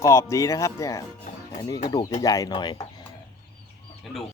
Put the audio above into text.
กรอบดีนะครับเนี่ย อันนี้กระดูกจะใหญ่หน่อย กระดูก